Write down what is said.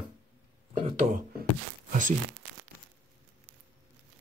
Eso es todo. Así.